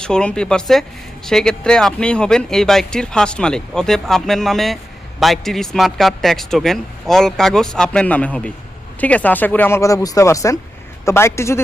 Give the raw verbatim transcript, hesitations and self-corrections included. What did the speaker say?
Showroom পেপারসে, সেক্ষেত্রে আপনিই হবেন এই বাইকটির ফার্স্ট মালিক। অতএব আপনার নামে বাইকটির smart card, tax token, all কাগজ আপনার নামে হবে। ঠিক আছে, আশা করি আমার কথা বুঝতে পারছেন। তো বাইকটি যদি